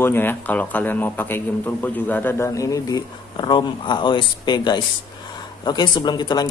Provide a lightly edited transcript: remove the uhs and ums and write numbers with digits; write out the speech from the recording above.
Nya ya. Kalau kalian mau pakai game turbo juga ada, dan ini di ROM AOSP guys. Oke, sebelum kita lanjut.